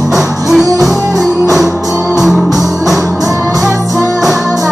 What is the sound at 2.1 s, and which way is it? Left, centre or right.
Music, centre.